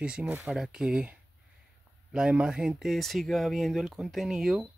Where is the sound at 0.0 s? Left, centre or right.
Centre.